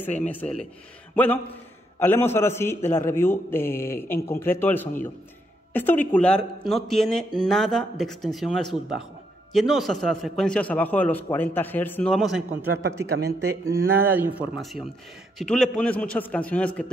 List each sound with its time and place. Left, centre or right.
0.3 s a man's voice: centre
12.6 s speech: right
13.2 s speech: right
14.1 s a man's voice: centre